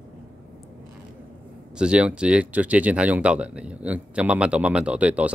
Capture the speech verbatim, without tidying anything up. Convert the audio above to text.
直接用直接就接近他用到的，用这样慢慢抖，慢慢抖，对，抖。